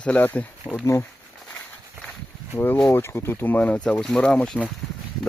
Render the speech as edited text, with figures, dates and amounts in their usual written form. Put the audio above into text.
Селяти одну ройловочку, тут у мене оця восьмирамочна.